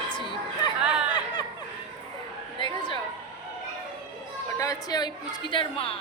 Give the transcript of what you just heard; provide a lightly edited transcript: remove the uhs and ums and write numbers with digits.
দেখেছো, ওটা হচ্ছে ওই পুচকিটার মা।